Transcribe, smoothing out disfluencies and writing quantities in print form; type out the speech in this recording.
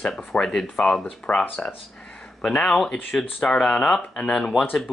Before I did follow this process. But now it should start on up, and then once it